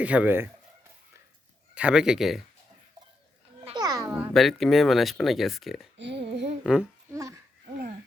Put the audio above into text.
খাবে? খাবে কে কে? বাড়িতে কি মেহমান আসবে নাকি আজকে? হুম? না।